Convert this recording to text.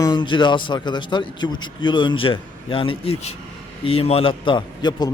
Cilası arkadaşlar 2,5 yıl önce, yani ilk imalatta yapılmış.